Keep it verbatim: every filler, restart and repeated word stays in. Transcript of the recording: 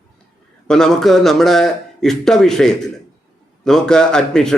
അപ്പം നമുക്ക് നമ്മുടെ ഇഷ്ടവിഷയത്തിൽ നമുക്ക് അഡ്മിഷൻ.